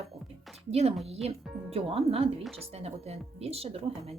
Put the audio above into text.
Вкупі. Ділимо її дюон на дві частини, один більше, друге менше.